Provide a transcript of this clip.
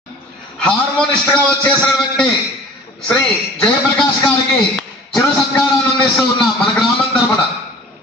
Harmonist గా వచ్చేసినటువంటి శ్రీ జయప్రకాష్ గారికి చిరు సత్కారాన్ని అందిస్తూ ఉన్నాం మన గ్రామం తరపున.